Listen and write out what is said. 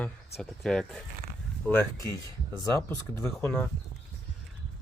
Це таке як легкий запуск двигуна.